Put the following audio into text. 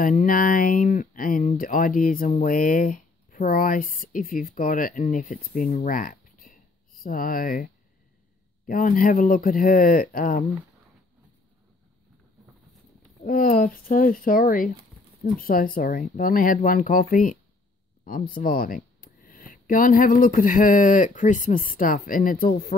Name and ideas on where, price if you've got it, and if it's been wrapped. So go and have a look at her. Oh, I'm so sorry. I'm so sorry. I've only had one coffee. I'm surviving. Go and have a look at her Christmas stuff, and it's all free.